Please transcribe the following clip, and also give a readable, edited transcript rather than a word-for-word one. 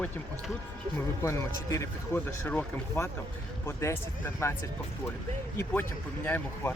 Потім ось тут ми виконуємо 4 підходи широким хватом по 10-15 повторів. І потім поміняємо хват.